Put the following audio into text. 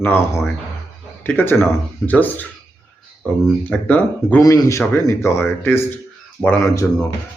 না হয়, ঠিক আছে না? জাস্ট একটা গ্রুমিং হিসাবে নিতে হয় টেস্ট বাড়ানোর জন্য।